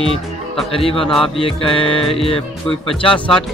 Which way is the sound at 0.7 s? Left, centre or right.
Left.